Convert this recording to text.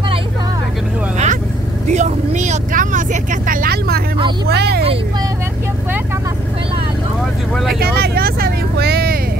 Ahí estaba. ¿Ah? Dios mío, Cama, si es que hasta el alma se me fue. Ahí puedes ver quién fue, Cama, si fue la Jocelyn. No, si fue la Es que la Jocelyn fue.